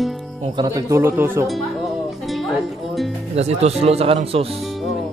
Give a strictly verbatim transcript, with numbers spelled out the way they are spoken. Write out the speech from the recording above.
Oh, kanang tagtulo tusok. Oo. Tapos ituslo sa kanang sauce. Oo.